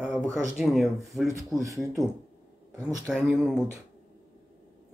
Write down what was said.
Выхождения в людскую суету. Потому что они, ну вот,